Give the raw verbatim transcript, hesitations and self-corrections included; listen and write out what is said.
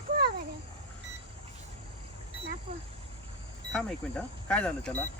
बापू. थांब एक मिनिट हा. काय झालं त्याला?